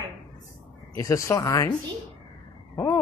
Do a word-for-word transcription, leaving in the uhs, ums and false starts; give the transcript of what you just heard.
It's a slime? See? Oh.